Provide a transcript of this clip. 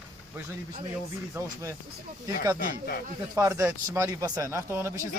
Bo jeżeli byśmy je łowili, załóżmy kilka dni i te twarde trzymali w basenach, to one by się